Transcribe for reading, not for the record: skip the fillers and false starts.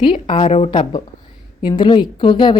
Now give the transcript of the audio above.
ఇది 6వ టబ్. ఇందులో ఎక్కువగా.